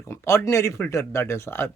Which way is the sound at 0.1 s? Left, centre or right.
Left.